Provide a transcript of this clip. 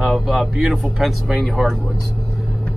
of beautiful Pennsylvania hardwoods.